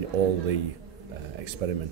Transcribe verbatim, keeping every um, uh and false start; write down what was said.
All the uh, experimentation.